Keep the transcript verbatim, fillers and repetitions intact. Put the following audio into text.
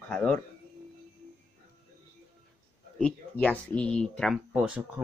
Y, y, y tramposo.